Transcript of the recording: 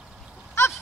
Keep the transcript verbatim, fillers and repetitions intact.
Af.